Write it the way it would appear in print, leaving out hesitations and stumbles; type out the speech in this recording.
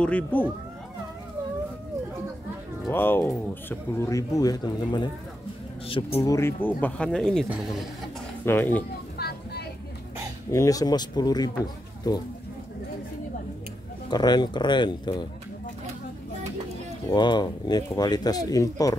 10.000. Wow, 10.000 ya teman-teman ya. 10.000 bahannya ini teman-teman. Nah, ini semua 10.000 tuh. Keren-keren tuh. Wow, ini kualitas impor.